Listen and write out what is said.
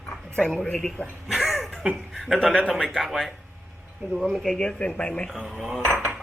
ใส่หมดเลยดีกว่า แล้วตอนแรกทำไมกักไว้ ไม่รู้ว่ามันจะเยอะเกินไปไหม อ๋อ